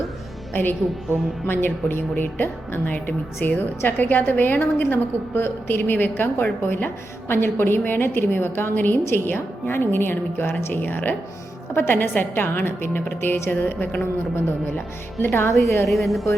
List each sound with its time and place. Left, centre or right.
0.5 s a woman's voice: left
15.2 s a woman's voice: left
15.9 s a woman's voice: centre